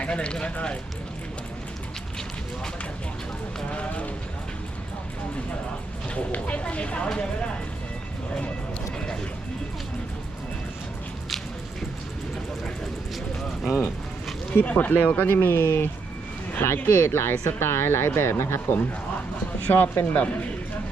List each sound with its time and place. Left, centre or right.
0.0 s speech: left
3.7 s vehicle: left
6.3 s speech: left
13.6 s speech: centre
14.5 s speech: left
19.6 s speech: left
20.1 s speech: left